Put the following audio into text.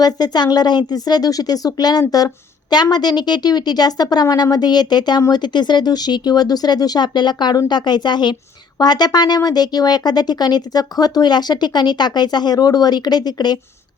ते चांगलं राहील. तिसऱ्या दिवशी ते सुकल्यानंतर त्यामध्ये निगेटिव्हिटी जास्त प्रमाणामध्ये येते, त्यामुळे ते तिसऱ्या दिवशी किंवा दुसऱ्या दिवशी आपल्याला काढून टाकायचं आहे. वाहत्या पाण्यामध्ये किंवा एखाद्या ठिकाणी त्याचं खत होईल अशा ठिकाणी टाकायचं आहे, रोडवर इकडे तिकडे.